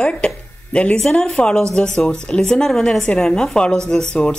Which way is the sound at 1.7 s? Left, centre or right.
Centre.